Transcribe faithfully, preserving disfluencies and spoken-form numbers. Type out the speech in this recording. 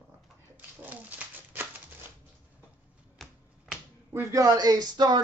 We've got a star.